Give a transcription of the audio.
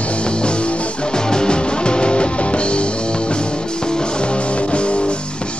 (no speech)